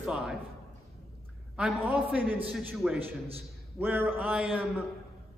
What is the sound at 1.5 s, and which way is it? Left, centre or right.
A man's voice, centre.